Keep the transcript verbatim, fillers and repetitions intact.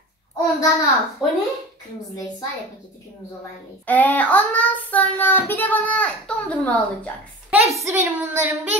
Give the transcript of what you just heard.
Ondan al. O ne? Kırmızı Lay's var ya, paketi kırmızı olan Lay's. Ee, ondan sonra bir de bana dondurma alacaksın. Hepsi benim bunların. Bir.